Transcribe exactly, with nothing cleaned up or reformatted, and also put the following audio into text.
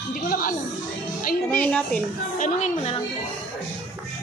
Hindi ko lang alam. Ay, hindi. Tanungin natin. Tanungin mo na lang.